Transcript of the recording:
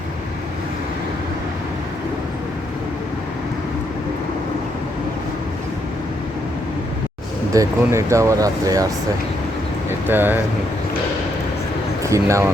দেখুন, এটা আবার রাত্রে আসছে। এটা কি নাম?